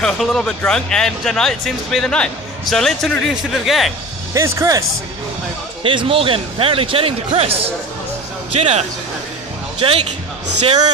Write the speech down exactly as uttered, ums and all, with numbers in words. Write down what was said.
A little bit drunk, and tonight seems to be the night. So let's introduce you to the gang. Here's Chris. Here's Morgan, apparently chatting to Chris. Jenna, Jake, Sarah.